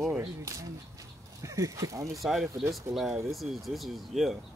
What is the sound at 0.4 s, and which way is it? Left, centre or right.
Speech, right.